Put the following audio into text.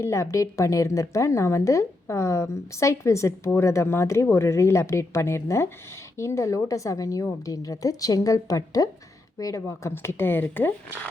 Update பண்ணியிருந்திருப்பேன். நான் வந்து side visit போகிறத மாதிரி ஒரு ரீல் அப்டேட் பண்ணியிருந்தேன். இந்த லோட்டஸ் அவென்யூ அப்படின்றது செங்கல்பட்டு வேடவாக்கம் கிட்டே இருக்குது.